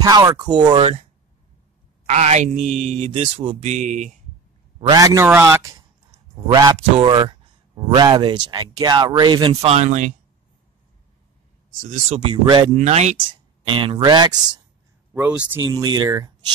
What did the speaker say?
Power Chord. I need, this will be Ragnarok, Raptor, Ravage. I got Raven finally. So this will be Red Knight and Rex, Rose Team Leader.